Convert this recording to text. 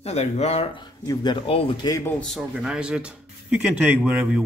And there you are, you've got all the cables, organize it. You can take wherever you